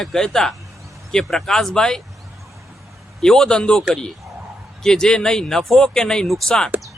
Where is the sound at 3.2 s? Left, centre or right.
Centre.